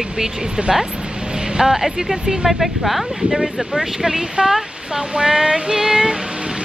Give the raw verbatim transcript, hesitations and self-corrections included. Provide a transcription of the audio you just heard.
Beach is the best. Uh, as you can see in my background, there is a Burj Khalifa somewhere here.